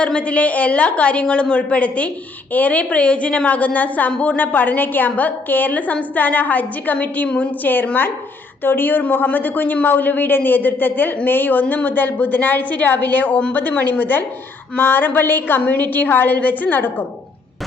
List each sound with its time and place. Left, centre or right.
0.0 s a woman's voice: left
14.8 s a sound: left
15.6 s a woman's voice: left